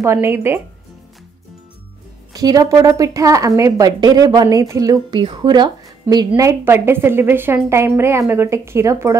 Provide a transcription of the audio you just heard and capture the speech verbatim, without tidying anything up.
ବନେଇଦେ। କ୍ଷୀର ପୋଡ଼ ପିଠା ଆମେ ବର୍ଥଡେରେ ବନେଇଥିଲୁ। ପିହୁର mid night birthday celebration ଟାଇମ୍ରେ ଆମେ ଗୋଟେ କ୍ଷୀର ପୋଡ଼।